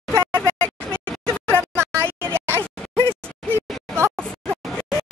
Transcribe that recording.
Perfekt mit der Frau Meier, ja, ich nicht passen.